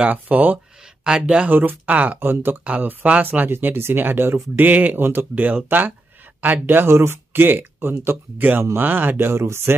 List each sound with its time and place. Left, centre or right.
0.0 s speech: right
1.0 s speech: centre
1.5 s speech: right
2.1 s speech: right
2.6 s speech: right
4.6 s speech: right
7.3 s speech: right
9.3 s speech: right